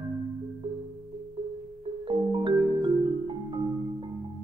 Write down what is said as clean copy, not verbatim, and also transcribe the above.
(no speech)